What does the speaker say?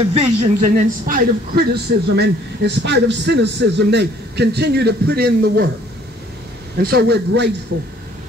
Divisions and in spite of criticism and in spite of cynicism, they continue to put in the work. And so we're grateful.